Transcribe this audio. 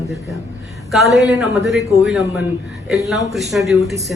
வந்திருக்கேன். காலையில நான் மதுரை கோவில் அம்மன் எல்லாம் கிருஷ்ணா டிவோட்டிஸ்.